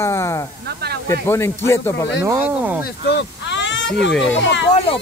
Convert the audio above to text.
Te ponen quieto, papá. No. Sí, ve. Como polo.